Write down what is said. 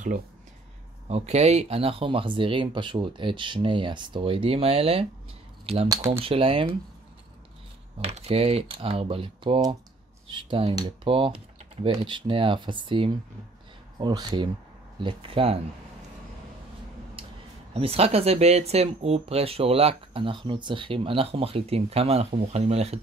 לא. אוקיי, אנחנו מחזירים פשוט את שני האסטרואידים האלה למקום שלהם. אוקיי, 4 לפה, 2 לפה, ואת שני האפסים הולכים לכאן. המשחק הזה בעצם הוא pressure luck, אנחנו מחליטים כמה אנחנו מוכנים ללכת.